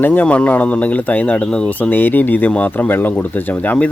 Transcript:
നനഞ്ഞ മണ്ണാണെന്നുണ്ടെങ്കിൽ തൈ നടുന്ന ദിവസം നേരിയ രീതിയിൽ മാത്രം വെള്ളം കൊടുത്തു വെച്ചാൽ മതി. അമിത